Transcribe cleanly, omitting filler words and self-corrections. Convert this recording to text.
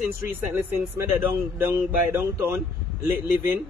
Since recently, since mi deh down by downtown living.